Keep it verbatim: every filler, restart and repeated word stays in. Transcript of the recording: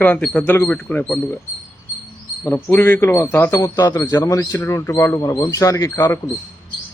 సంక్రాంతి పెద్దలకు పెట్టుకునే పండుగ. మన పూర్వీకులు, మన తాత ముత్తాతలు జన్మనిచ్చినటువంటి వాళ్ళు మన వంశానికి కారకులు.